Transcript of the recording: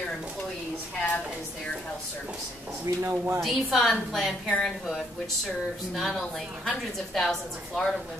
Their employees have as their health services. We know why. Defund Planned Parenthood, which serves not only hundreds of thousands of Florida women,